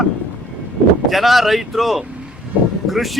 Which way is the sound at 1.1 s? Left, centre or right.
Centre.